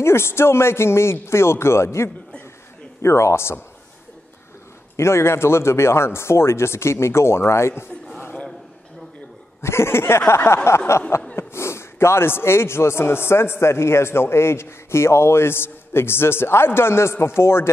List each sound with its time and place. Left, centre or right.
0.0 s a man's voice: left
4.9 s a man's voice: left
9.6 s a man's voice: left